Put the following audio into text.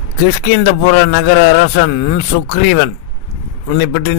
கிஷ்கிந்தபுர நகர அரசன் சுக்ரீவன், உன்னை பற்றி.